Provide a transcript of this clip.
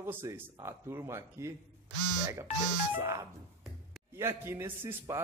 Vocês, a turma aqui pega pesado. E aqui nesse espaço.